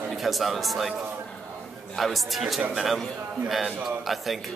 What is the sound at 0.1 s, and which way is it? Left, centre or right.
A man's voice, centre.